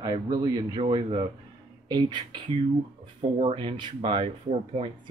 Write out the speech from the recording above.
I really enjoy the HQ 4-inch by 4.3